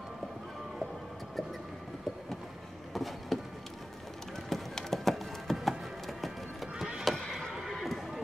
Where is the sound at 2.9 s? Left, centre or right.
Centre.